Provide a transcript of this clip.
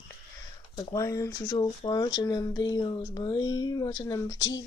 Like, why aren't you so watching them videos, boy? Watching them TV.